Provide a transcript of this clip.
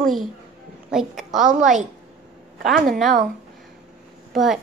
Like, all like, I don't know. But.